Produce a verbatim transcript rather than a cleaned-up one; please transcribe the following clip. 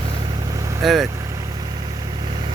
Evet.